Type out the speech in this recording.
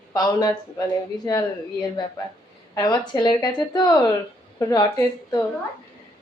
পাওনা, মানে বিশাল ইয়ের ব্যাপার। আর আমার ছেলের কাছে তো রটের তো।